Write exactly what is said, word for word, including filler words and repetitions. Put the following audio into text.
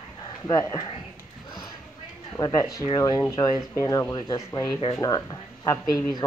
But I bet she really enjoys being able to just lay here and not have babies.